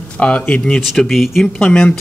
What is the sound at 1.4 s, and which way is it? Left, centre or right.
Speech, centre.